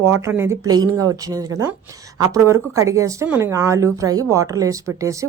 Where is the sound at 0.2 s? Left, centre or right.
Centre.